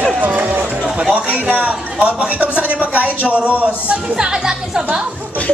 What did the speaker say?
Okay na. O, pakita mo sa kanya pagkain, Joros. Pag sa akin lahat yung sabaw.